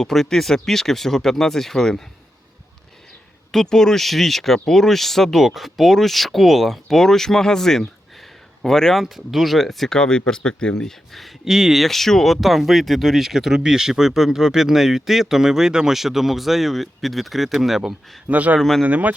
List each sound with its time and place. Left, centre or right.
0.0 s speech: centre
3.5 s speech: centre
9.0 s speech: centre
11.1 s speech: centre
11.4 s speech: centre
11.9 s speech: centre
18.3 s speech: right